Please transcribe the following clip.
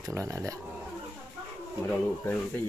Kebetulan ada.